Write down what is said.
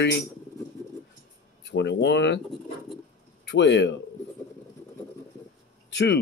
3, 21, 12, 2.